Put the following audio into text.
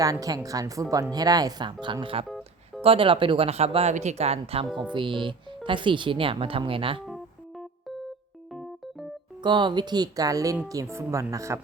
การแข่งขันฟุตบอลให้ได้ 3 ครั้งนะครับ ก็เดี๋ยวเราไปดูกันนะครับว่าวิธีการทำของฟรีทั้ง 4 ชิ้นเนี่ยมาทำไงนะ ก็วิธีการเล่นเกมฟุตบอลนะครับ